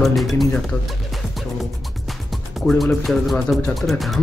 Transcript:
लेके नहीं जाता तो कूड़े वाला बेचारा दरवाज़ा बजाता रहता है।